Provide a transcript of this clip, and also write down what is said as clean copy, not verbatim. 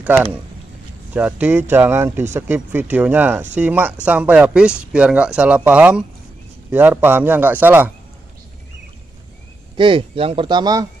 Ikan. Jadi jangan di skip videonya, simak sampai habis biar nggak salah paham, biar pahamnya nggak salah. Oke, yang pertama.